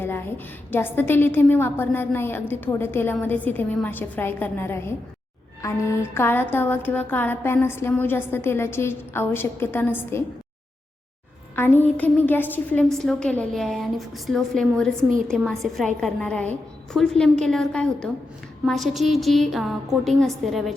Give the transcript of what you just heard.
आहे. जास्त तेल इथे मी वापरणार नाही, अगदी थोड्या तेलामध्येच इथे मी मासे फ्राय करणार आहे. आणि काळा तवा किंवा काळा पॅन असल्यामुळे जास्त तेलाची आवश्यकता नसते. आणि इथे मी गॅसची फ्लेम स्लो केलेली आहे आणि स्लो फ्लेमवरच मी इथे मासे फ्राय करणार आहे. फुल फ्लेम केल्यावर काय होतं, माशाची जी कोटिंग असते रव्याची.